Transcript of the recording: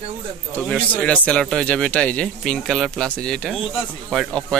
তো ভিউয়ার্স, এটা সেলারটা হয়ে যাবে এটা, এই যে pink colour plus এই যে এটা হোয়াইট অফ।